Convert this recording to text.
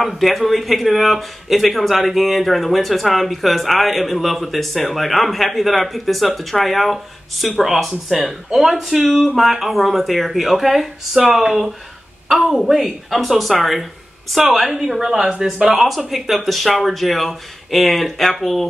I'm definitely picking it up if it comes out again during the winter time because I am in love with this scent. Like, I'm happy that I picked this up to try out. Super awesome scent. On to my aromatherapy, okay? So, oh wait, I'm so sorry. So I didn't even realize this, but I also picked up the shower gel in apple.